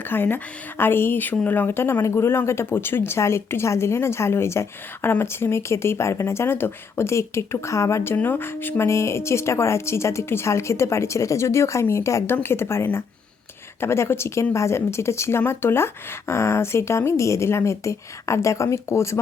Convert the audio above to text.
খায় না। আর এই শুকনো লঙ্কাটা না, মানে গুঁড়ো লঙ্কাটা প্রচুর ঝাল, একটু ঝাল দিলে না ঝাল হয়ে যায়। আর আমার ছেলে মেয়ে খেতেই পারবে না, জানো তো। ওদের একটু একটু খাওয়াবার জন্য মানে চেষ্টা করাচ্ছি যাতে একটু ঝাল খেতে পারে। ছেলেটা যদিও খায়, মেয়েটা একদম খেতে পারে না। তারপর দেখো চিকেন ভাজা যেটা ছিল আমার তোলা, সেটা আমি দিয়ে দিলাম এতে। আর দেখো আমি কোচ।